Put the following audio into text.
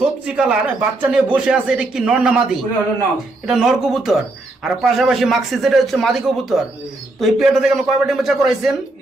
সবজি কালার বাচ্চা নিয়ে বসে আছে, এটা কি নর না মাদি? ওটা হলো নর। এটা নর কবুতর। আর পাশাপাশি মাক্সি যেটা হচ্ছে মাদি কবুতর। তো এই পেয়ারটা থেকে আপনি কয়বার ডিম বাচ্চা করাইছেন?